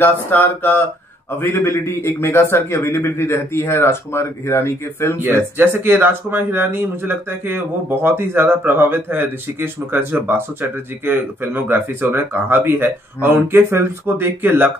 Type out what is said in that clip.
Star का availability, एक mega star की अवेलेबिलिटी रहती है राजकुमार हिरानी के फिल्म। यस, जैसे कि राजकुमार हिरानी, मुझे लगता है कि वो बहुत ही ज्यादा प्रभावित है ऋषिकेश मुखर्जी और बासु चटर्जी के फिल्मोग्राफी से, उन्होंने कहा भी है और उनके फिल्म्स को देख के लगता